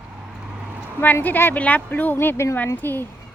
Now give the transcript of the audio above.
วันที่ได้ไปรับลูกนี่เป็นวันที่